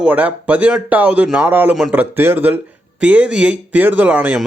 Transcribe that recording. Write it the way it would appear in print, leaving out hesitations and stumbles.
18வது நாடாளுமன்ற தேர்தல் தேதியை தேர்தல் ஆணையம்.